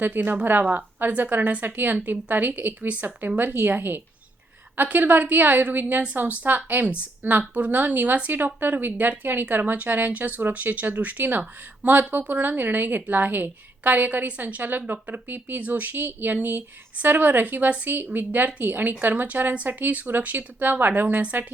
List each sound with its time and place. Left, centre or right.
0.0 s a woman's voice: right